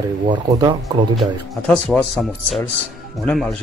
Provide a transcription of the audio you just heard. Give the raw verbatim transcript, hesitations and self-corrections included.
უარყო და კლოდი დაირქვა. ათას რვაასსამოც წელს მონემ.